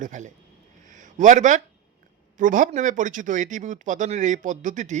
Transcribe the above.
ফেলে। ওয়ারবার্গ প্রভাব নামে পরিচিত এটিপি উৎপাদনের এই পদ্ধতিটি।